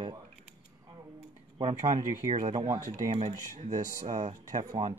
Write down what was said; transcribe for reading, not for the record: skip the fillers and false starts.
What I'm trying to do here is I don't want to damage this Teflon.